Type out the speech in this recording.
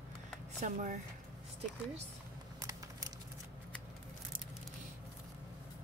Summer stickers.